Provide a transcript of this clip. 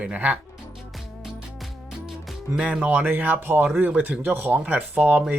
นะฮะ แน่นอนนะครับพอเรื่องไปถึงเจ้าของแพลตฟอร์ม